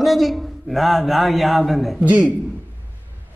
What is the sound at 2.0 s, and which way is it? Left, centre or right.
Speech, centre.